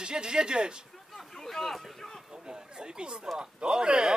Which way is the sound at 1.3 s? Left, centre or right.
Centre.